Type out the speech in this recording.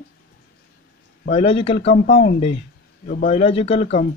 Biological compound دی، یو biological.